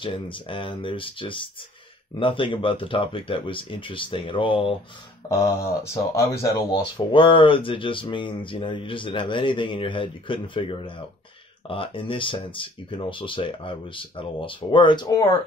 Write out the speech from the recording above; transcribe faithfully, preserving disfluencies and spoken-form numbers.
And there's just nothing about the topic that was interesting at all. Uh, so I was at a loss for words. It just means, you know, you just didn't have anything in your head. You couldn't figure it out. Uh, in this sense, you can also say I was at a loss for words, or